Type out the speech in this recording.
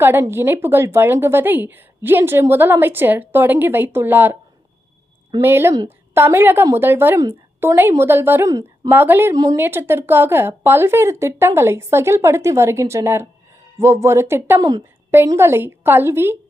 கடன் இணைப்புகள் வழங்குவதை இன்று முதலமைச்சர் தொடங்கி வைத்துள்ளார். மேலும் தமிழக முதல்வரும் துணை முதல்வரும் மகளிர் முன்னேற்றத்திற்காக பல்வேறு திட்டங்களை செயல்படுத்தி வருகின்றனர். ஒவ்வொரு திட்டமும் பெண்களை கல்வி,